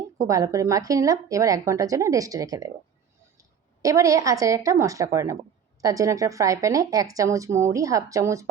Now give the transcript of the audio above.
খুব ভালো করে মাখিয়ে নিলাম। এবার 1 ঘন্টার জন্য রেস্টে রেখে দেবো। এবারে আচারের একটা মশলা করে নেব। তার জন্য একটা ফ্রাই প্যানে 1 চামচ মৌরি, হাফ চামচ।